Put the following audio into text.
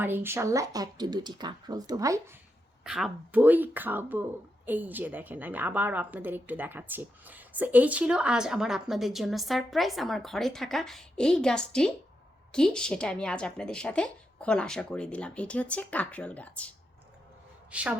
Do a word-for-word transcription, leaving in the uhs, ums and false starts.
আর ইনশাল্লাহ একটি দুটি কাঁকরোল তো ভাই খাবোই খাবো। এই যে দেখেন, আমি আবারও আপনাদের একটু দেখাচ্ছি। সো এই ছিল আজ আমার আপনাদের জন্য সারপ্রাইজ। আমার ঘরে থাকা এই গাছটি কি সেটা আমি আজ আপনাদের সাথে খোলাসা করে দিলাম। এটি হচ্ছে কাঁকরোল গাছ। সবাই।